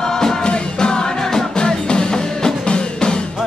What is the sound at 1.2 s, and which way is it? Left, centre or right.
Music, centre.